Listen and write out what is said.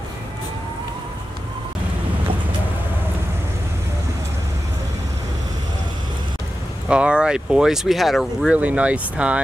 All right, boys, we had a really nice time.